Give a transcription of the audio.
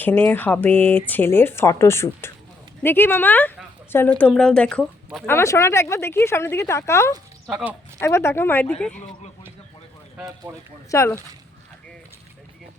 এখানে হবে ছেলের ফটোশ্যুট। দেখি মামা, চলো তোমরাও দেখো। আমার সোনাটা একবার দেখি, সামনের দিকে তাকাও, একবার তাকাও মায়ের দিকে। চলো।